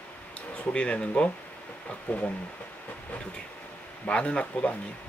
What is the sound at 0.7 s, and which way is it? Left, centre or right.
Speech, left.